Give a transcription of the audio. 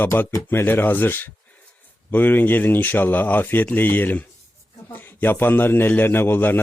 Kabak bükmeleri hazır. Buyurun gelin inşallah. Afiyetle yiyelim. Yapanların ellerine kollarına.